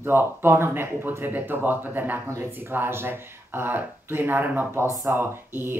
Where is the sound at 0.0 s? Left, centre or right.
Right.